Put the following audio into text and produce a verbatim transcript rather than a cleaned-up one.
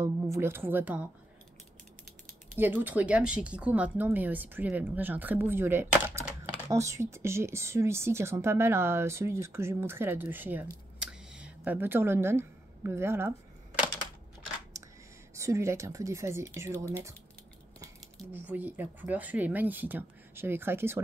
Bon, vous les retrouverez pas, hein. Il y a d'autres gammes chez Kiko maintenant, mais euh, c'est plus les mêmes. Donc là, j'ai un très beau violet. Ensuite, j'ai celui-ci qui ressemble pas mal à celui de ce que j'ai montré là de chez euh, Butter London, le vert là. Celui-là qui est un peu déphasé, je vais le remettre. Vous voyez la couleur, celui-là est magnifique, hein. J'avais craqué sur la